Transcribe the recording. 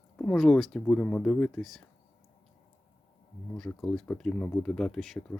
По можливості будемо дивитись. Може, колись потрібно буде дати ще трошки.